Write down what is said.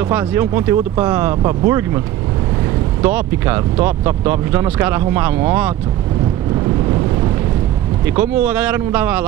Eu fazia um conteúdo pra Burgman. Top, cara, top, top, top. Ajudando os caras a arrumar a moto. E como a galera não dava